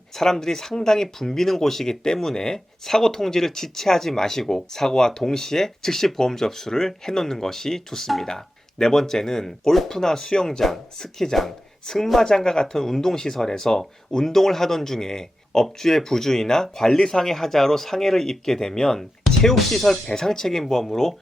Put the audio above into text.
사람들이 상당히 붐비는 곳이기 때문에 사고 통지를 지체하지 마시고 사고와 동시에 즉시 보험 접수를 해놓는 것이 좋습니다. 네 번째는 골프나 수영장, 스키장, 승마장과 같은 운동시설에서 운동을 하던 중에 업주의 부주의나 관리상의 하자로 상해를 입게 되면 체육시설 배상책임보험으로